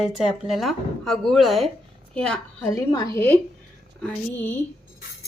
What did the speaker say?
आहे आपल्याला. हा गूळ आहे, हे हलीम आहे आणि.